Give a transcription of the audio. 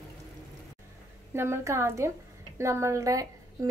നമ്മൾക്ക് ആദ്യം നമ്മളുടെ